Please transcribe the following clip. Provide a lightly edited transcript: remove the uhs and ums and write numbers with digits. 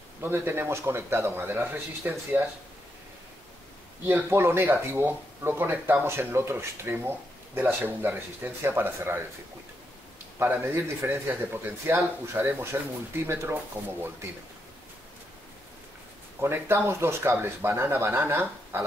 donde tenemos conectada una de las resistencias y el polo negativo lo conectamos en el otro extremo de la segunda resistencia para cerrar el circuito. Para medir diferencias de potencial usaremos el multímetro como voltímetro. Conectamos dos cables banana-banana a